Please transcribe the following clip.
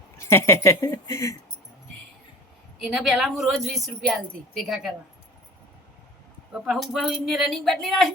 એના પહેલા હું રોજ 20 રૂપિયા આલતી ભેગા કરવા. પપ્પા હું એમને રનિંગ બદલી નાખી.